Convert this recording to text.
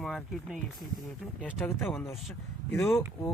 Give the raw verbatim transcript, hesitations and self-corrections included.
ಮಾರ್ಕೆಟ್ನಾಗ ಎಷ್ಟೈತಿ ರೇಟು, ಎಷ್ಟಾಗುತ್ತೆ ಒಂದು ವರ್ಷ ಇದು.